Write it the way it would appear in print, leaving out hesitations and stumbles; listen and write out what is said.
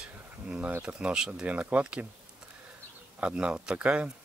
На этот нож две накладки. Одна вот такая.